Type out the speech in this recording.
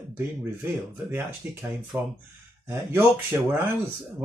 Been revealed that they actually came from Yorkshire, where I was.